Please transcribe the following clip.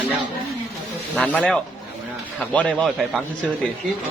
นานมาแล้ว หากบ่ได้เว้าให้ไผฟังซื่อๆติ